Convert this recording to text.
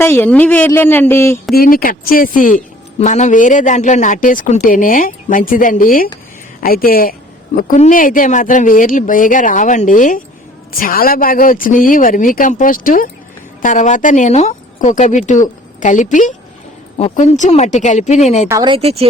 ఎన్ని వేర్లేనండి. దీన్ని కట్ చేసి మనం వేరే దాంట్లో నాటేసుకుంటేనే మంచిదండి. అయితే కొన్ని అయితే మాత్రం వేర్లు బాగా రావండి. చాలా బాగా వచ్చినాయి వర్మీ కంపోస్టు. తర్వాత నేను కోకోబిట్టు కలిపి కొంచెం మట్టి కలిపి నేను ఎవరైతే.